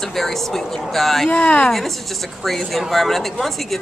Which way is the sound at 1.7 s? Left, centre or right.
Centre.